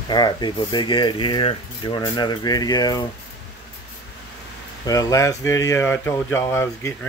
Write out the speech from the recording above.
Alright people, Big Ed here, doing another video. Well, last video I told y'all I was getting